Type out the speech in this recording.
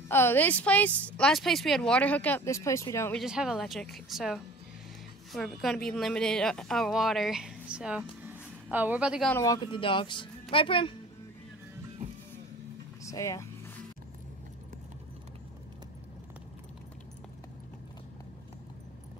Oh, this place, last place we had water hookup. This place we don't. We just have electric. So we're going to be limited our water. So we're about to go on a walk with the dogs. Right, Prim? So yeah.